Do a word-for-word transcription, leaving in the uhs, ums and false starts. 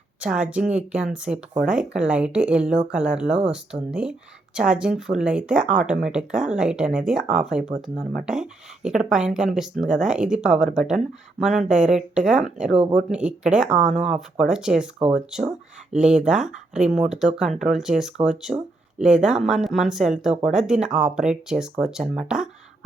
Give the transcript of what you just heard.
Charging ఎక్కేంతసేపు కూడా ఇక్కడ light yellow కలర్లో వస్తుంది. ఛార్జింగ్ ఫుల్ అయితే ఆటోమేటిక్గా లైట్ అనేది ఆఫ్ అయిపోతుంది అనమాట. ఇక్కడ పైన కనిపిస్తుంది కదా, ఇది పవర్ బటన్. మనం డైరెక్ట్గా రోబోట్ని ఇక్కడే ఆన్ ఆఫ్ కూడా చేసుకోవచ్చు, లేదా రిమోట్తో కంట్రోల్ చేసుకోవచ్చు, లేదా మన మన సెల్తో కూడా దీన్ని ఆపరేట్ చేసుకోవచ్చు అనమాట.